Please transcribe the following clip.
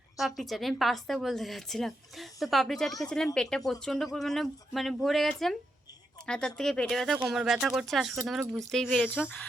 পাপড়ি চাট, আমি পাস্তা বলতে যাচ্ছিলাম। তো পাপড়ি চাট খেয়েছিলাম, পেটটা প্রচণ্ড পরিমাণে মানে ভরে গেছে, আর তার থেকে পেটে ব্যথা, কোমর ব্যথা করছে, আশা করি তোমরা বুঝতেই পেরেছো।